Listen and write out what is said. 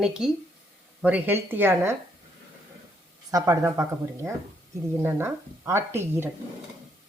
இன்றைக்கி ஒரு ஹெல்த்தியான சாப்பாடு தான் பார்க்க போகிறீங்க. இது என்னென்னா ஆட்டு ஈரல்.